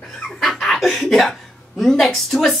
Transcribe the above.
Yeah, next to a